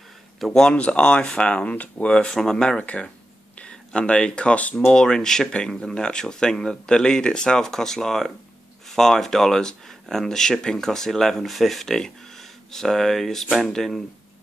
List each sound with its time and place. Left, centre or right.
0.4 s speech: centre
0.7 s speech: left
2.0 s speech: centre
2.8 s speech: left; by 14.0 s centre